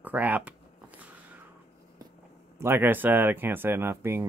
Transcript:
Crap. Like I said, I can't say enough. Being